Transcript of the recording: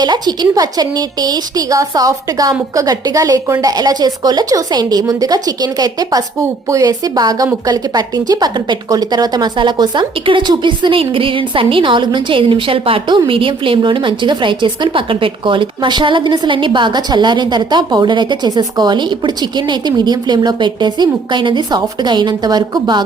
ఎలా చికెన్ పచ్చడిని టేస్టీగా, సాఫ్ట్ గా, ముక్క గట్టిగా లేకుండా ఎలా చేసుకోవాలో చూసేయండి. ముందుగా చికెన్ కి అయితే పసుపు, ఉప్పు వేసి బాగా ముక్కలకి పట్టించి పక్కన పెట్టుకోవాలి. తర్వాత మసాలా కోసం ఇక్కడ చూపిస్తున్న ఇంగ్రీడియంట్స్ అన్ని 4 నుంచి 5 నిమిషాల పాటు మీడియం ఫ్లేమ్ లోని మంచిగా ఫ్రై చేసుకుని పక్కన పెట్టుకోవాలి. మసాలా దినుసులన్నీ బాగా చల్లారిన తర్వాత పౌడర్ అయితే చేసేసుకోవాలి. ఇప్పుడు చికెన్ అయితే మీడియం ఫ్లేమ్ లో పెట్టేసి ముక్క అయినది సాఫ్ట్ గా అయినంత వరకు బాగా